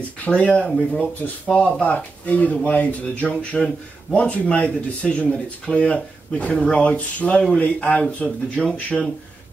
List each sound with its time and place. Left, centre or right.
0.2 s speech: left
1.5 s speech: centre
1.8 s speech: left